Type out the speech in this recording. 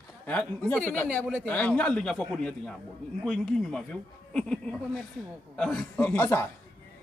N siri ne nɛ bolo ten. N y'a le ɲɛfɔ ko nin ye ten ɲa bɔ. N ko n k'i ɲuman fewu. N ko merci beaucoup. Asa.